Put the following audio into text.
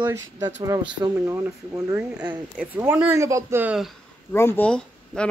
That's what I was filming on, if you're wondering. And if you're wondering about the rumble that